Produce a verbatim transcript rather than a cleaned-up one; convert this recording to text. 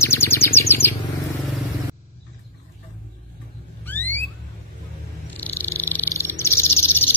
(no speech)